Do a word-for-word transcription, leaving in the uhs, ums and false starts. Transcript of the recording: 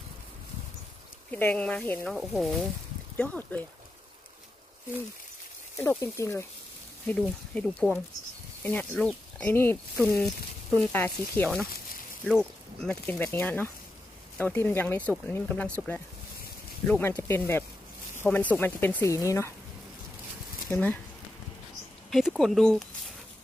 พี่แดงมาเห็นเนาะโอ้โห ยอดเลย อืม ดกจริงๆเลย ให้ดูให้ดูพวง ไอเนี้ยลูกไอ้นี่พรุนพรุนป่าสีเขียวเนาะ ลูกมันจะเป็นแบบนี้เนาะ ตอนที่มันยังไม่สุกนี่มันกำลังสุกแล้ว ลูกมันจะเป็นแบบ พอมันสุกมันจะเป็นสีนี้เนาะ เห็นไหม ให้ทุกคนดู